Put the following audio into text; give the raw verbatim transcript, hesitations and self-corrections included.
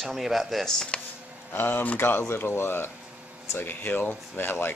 Tell me about this. Um, got a little, uh, it's like a hill. They have like